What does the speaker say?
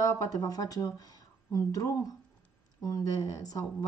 Poate va face un drum unde sau va